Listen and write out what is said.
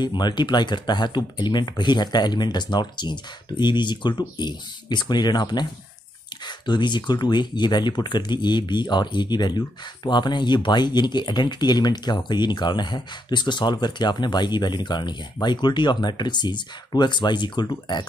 Multiply करता है तो एलिमेंट वही रहता है, element does not change. तो A B is equal to A, इसको नहीं लेना आपने। तो A B is equal to A, ये वैल्यू पुट कर दी ए बी और ए की वैल्यू। तो आपने ये वाई यानी कि आइडेंटिटी एलिमेंट क्या होगा ये निकालना है। तो इसको सॉल्व करके आपने वाई की वैल्यू निकालनी है। Y equality of matrix is 2xy is equal to x।